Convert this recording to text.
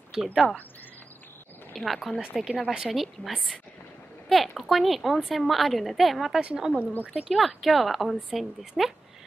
けど、今こんな素敵な場所にいます。で、ここに温泉もあるので、私の主な目的は今日は温泉ですね。